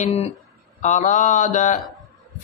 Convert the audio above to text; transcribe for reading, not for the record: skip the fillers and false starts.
أراد.